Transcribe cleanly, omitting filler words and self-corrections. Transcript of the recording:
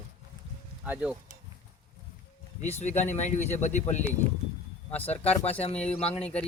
આ જો 20 વીઘાની માંડવી છે, બધી પલળી ગઈ. આ સરકાર પાસે અમે એવી માંગણી કરી.